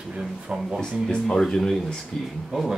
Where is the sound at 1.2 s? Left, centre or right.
Centre.